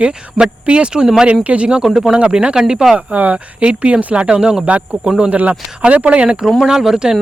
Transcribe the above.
But PS2 இந்த மாதிரி என்கேஜிங்காக கொண்டு போனாங்க அப்படின்னா கண்டிப்பாக 8 PM ஸ்லாட்டை வந்து அவங்க பேக் கொண்டு வந்துடலாம். அதே போல் எனக்கு ரொம்ப நாள் வருத்தம்.